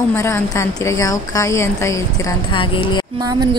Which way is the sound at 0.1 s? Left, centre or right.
Centre.